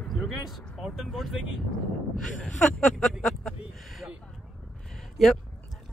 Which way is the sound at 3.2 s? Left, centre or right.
Centre.